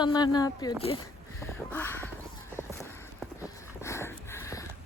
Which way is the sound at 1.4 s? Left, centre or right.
Centre.